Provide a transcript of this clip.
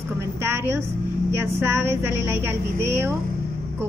Comentarios, ya sabes, dale like al video.